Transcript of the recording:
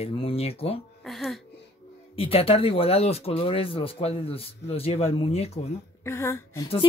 muñeco. Ajá. Y tratar de igualar los colores los cuales los lleva el muñeco, ¿no? Ajá. Entonces,